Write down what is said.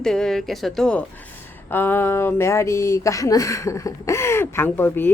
들께서도 메아리가 하는 방법이.